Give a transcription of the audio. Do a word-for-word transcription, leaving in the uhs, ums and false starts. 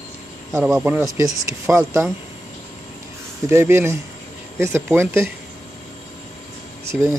Ahora voy a poner las piezas que faltan. Y de ahí viene este puente. Si ven.